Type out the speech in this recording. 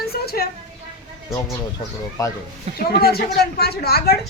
શું છે? ચોકડો, છકડો, પાછો. ચોકડો, છકડો ને પાછડો. આગળ.